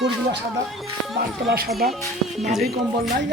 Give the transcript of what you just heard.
খুরগুলা সাদা, বাটতলা সাদা, নাভি কম্বল নাই।